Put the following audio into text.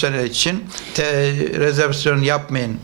Sene için rezervasyon yapmayın.